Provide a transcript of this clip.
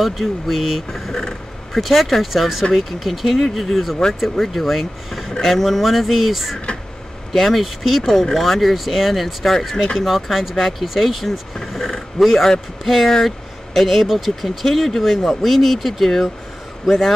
Do we protect ourselves so we can continue to do the work that we're doing? And when one of these damaged people wanders in and starts making all kinds of accusations, we are prepared and able to continue doing what we need to do without